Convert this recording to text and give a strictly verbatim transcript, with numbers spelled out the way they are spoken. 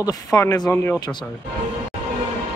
The fun is on the other side.